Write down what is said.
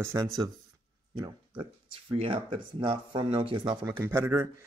A sense of, you know, that it's a free app, that it's not from Nokia, it's not from a competitor.